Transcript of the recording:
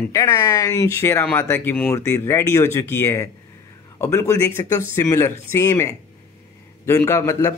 Ton शेरा माता की मूर्ति ready हो चुकी है और बिल्कुल देख सकते हो सिमिलर सेम है जो इनका मतलब।